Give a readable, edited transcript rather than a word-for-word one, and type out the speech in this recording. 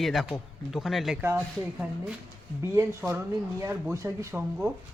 দেখো দোকানে লেখা আছে এখানে বিএন সরণি নিয়ার বৈশাখী সংঘ।